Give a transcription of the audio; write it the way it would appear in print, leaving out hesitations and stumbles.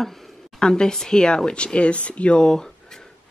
And this here, which is your